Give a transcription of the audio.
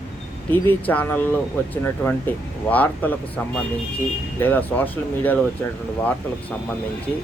TV ఛానల్లో వచ్చినటువంటి వార్తలకు సంబంధించి లేదా సోషల్ మీడియాలో వచ్చినటువంటి వార్తలకు సంబంధించి.